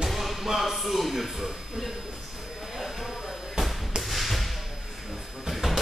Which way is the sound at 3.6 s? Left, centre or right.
Right.